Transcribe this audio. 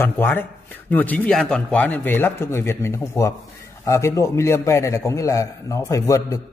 Toàn quá đấy. Nhưng mà chính vì an toàn quá nên về lắp cho người Việt mình nó không phù hợp. Cái độ miliampere này là có nghĩa là nó phải vượt được.